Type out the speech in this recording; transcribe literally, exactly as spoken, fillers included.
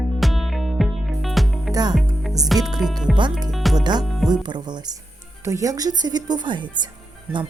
Так, з відкритої банки вода випарувалась. То як же це відбувається? Нам